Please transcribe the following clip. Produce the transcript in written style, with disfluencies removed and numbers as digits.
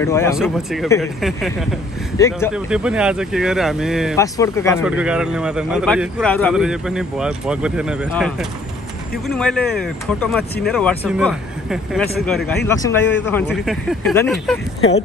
पशुपछिको भेट। एक त्यो पनि आज के गरे हामी पासपोर्टको कारणले मात्र, बाँकी कुराहरू हामी पनि भएको थिएन भेट। त्यो पनि मैले फोटोमा चिनेर वाट्सएपको मेसेज गरेको है, लक्ष्मण दाइ त भन्छ जाने।